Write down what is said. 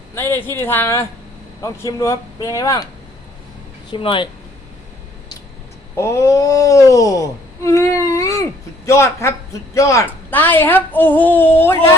ในที่ในทางนะ ลองชิมดูครับ เป็นยังไงบ้าง ชิมหน่อย โอ้ สุดยอดครับ สุดยอด ได้ครับ โอ้โหได้